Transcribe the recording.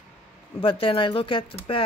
But then I look at the back.